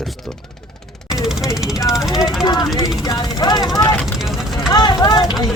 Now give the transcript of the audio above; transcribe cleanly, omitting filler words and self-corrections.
ব্যস্ত।